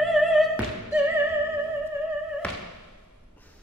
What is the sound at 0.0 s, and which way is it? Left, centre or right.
Opera, centre.